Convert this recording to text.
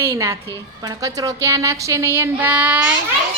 નહીં નાખે, પણ કચરો ક્યાં નાખશે નયનભાઈ?